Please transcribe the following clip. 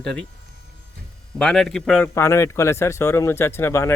ఉంటుంది. బానెట్కి ఇప్పటివరకు పాన పెట్టుకోలేదు సార్. షోరూమ్ నుంచి వచ్చిన బానెట్.